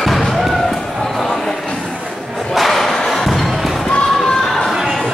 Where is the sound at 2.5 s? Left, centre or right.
Centre.